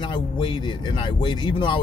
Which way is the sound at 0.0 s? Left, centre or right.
Left.